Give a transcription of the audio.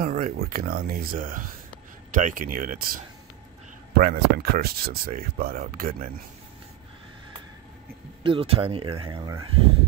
All right, working on these Daiken units. Brand that's been cursed since they bought out Goodman. Little tiny air handler.